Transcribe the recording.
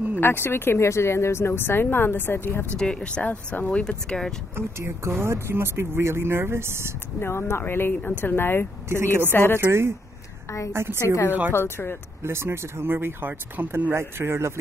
Actually, we came here today and there was no sound man. They said you have to do it yourself, so I'm a wee bit scared. Oh dear God, you must be really nervous. No, I'm not really until now. Do you think it'll pull through? I can see your wee heart. Pull through it. Listeners at home, our wee hearts pumping right through our lovely